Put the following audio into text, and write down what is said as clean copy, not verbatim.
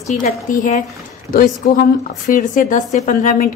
लगती है। तो इसको हम फिर से 10 से 15 मिनट।